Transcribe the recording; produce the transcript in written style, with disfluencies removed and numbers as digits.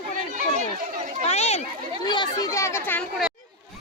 করবো। পায়েল, তুই আর সিজা আগে চান করে।